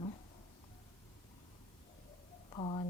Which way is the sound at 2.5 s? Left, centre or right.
Centre.